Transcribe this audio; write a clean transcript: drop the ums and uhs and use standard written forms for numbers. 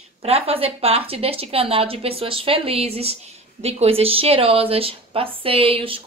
Para fazer parte deste canal de pessoas felizes, de coisas cheirosas, passeios,